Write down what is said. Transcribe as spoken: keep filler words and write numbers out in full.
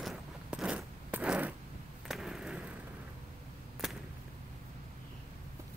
(no speech)